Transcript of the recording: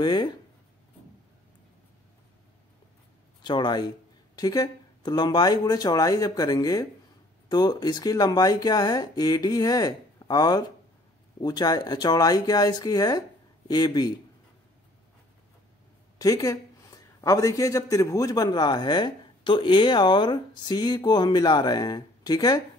चौड़ाई, ठीक है। तो लंबाई गुणे चौड़ाई जब करेंगे तो इसकी लंबाई क्या है, AD है, और ऊंचाई चौड़ाई क्या है इसकी है, AB, ठीक है। अब देखिए जब त्रिभुज बन रहा है तो A और C को हम मिला रहे हैं, ठीक है।